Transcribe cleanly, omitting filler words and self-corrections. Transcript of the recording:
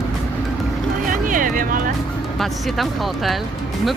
No ja nie wiem, ale... Patrzcie, tam hotel. My